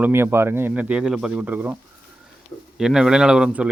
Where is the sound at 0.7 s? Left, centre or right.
Centre.